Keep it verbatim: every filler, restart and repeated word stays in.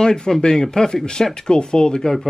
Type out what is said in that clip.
Aside from being a perfect receptacle for the GoPro